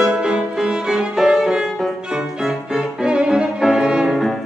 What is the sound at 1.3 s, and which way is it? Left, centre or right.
Music, centre.